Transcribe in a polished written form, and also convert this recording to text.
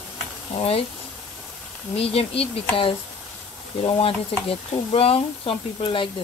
Alright, medium heat because you don't want it to get too brown. Some people like the